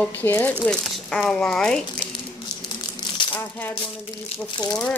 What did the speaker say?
Kit, which I like. I had one of these before.